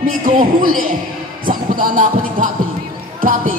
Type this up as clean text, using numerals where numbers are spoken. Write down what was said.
Miko huli. Sa punta na ako ni Kati. Kati.